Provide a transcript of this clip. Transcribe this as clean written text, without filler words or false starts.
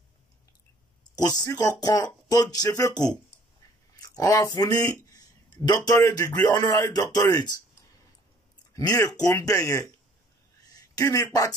Kò sí kankan tó ṣe fẹ́kọ̀ọ́. Wọ́n wá fún ní doctorate degree, honorary doctorate ní Èkó ń bẹ̀ yẹn. Kí ni ipa?